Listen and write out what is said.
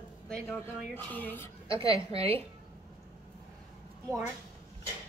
They don't know you're cheating. Okay, ready? More.